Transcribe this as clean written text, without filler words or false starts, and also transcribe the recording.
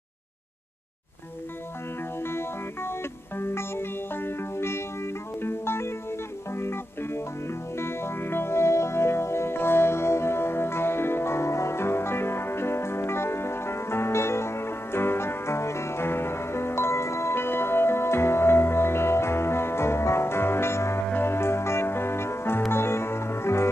(no speech)